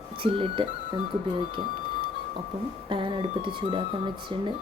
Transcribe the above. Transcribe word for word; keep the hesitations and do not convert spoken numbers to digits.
ചില്ലിട്ട് നമുക്ക് ഉപയോഗിക്കാം. ഒപ്പം പാൻ അടുപ്പത്ത് ചൂടാക്കാൻ വെച്ചിട്ടുണ്ട്.